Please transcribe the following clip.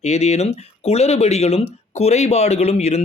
ஏதேனும் குளறுபடிகளும் குறைபாடுகளும்.